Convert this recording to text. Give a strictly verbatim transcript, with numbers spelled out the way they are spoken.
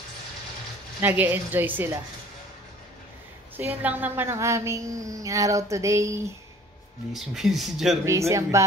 Nag-e-enjoy sila. So, yun lang naman ang aming araw today. Busy, busy, Jerry. Busy ang.